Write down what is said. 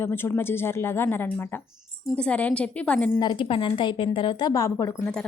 చూడు మజ్జిగ చారులాగా అన్నారనమాట. ఇంకా సరే అని చెప్పి 12:30కి పని అంతా అయిపోయిన తర్వాత బాబు పడుకున్న తర్వాత.